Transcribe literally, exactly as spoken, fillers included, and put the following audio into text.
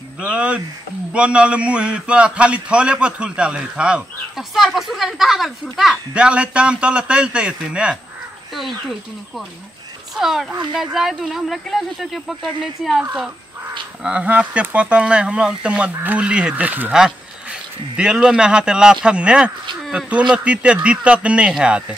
बनल मुही तोरा थाली थले पर थुलता ले थाउ। त सर पर सुरता त हमर सुरता देल है ताम तल तैल त एते ने। तोइ तोइ तने करे। सर हमरा जाय दू ना, हमरा केला झूठो के पकड़ने छी अहाँ सब। अहाँ ते पतल नहीं, हमरा ते मजबूरी है। देखियो हां देलो में हाथ लाथब ने त तोनो तीते दिक्कत नहीं हैत।